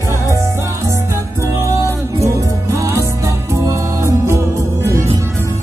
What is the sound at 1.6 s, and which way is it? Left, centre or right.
Music, right.